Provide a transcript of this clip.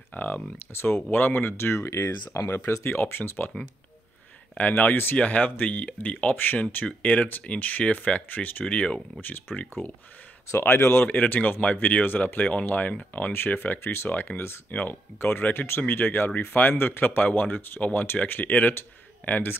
So what I'm going to do is I'm going to press the options button. And now you see I have the option to edit in SHAREfactory Studio, which is pretty cool. So I do a lot of editing of my videos that I play online on SHAREfactory, so I can just, you know, go directly to the media gallery, find the clip I want to actually edit, and just